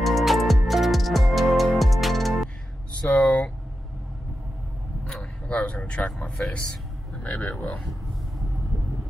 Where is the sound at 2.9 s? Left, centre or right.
Centre.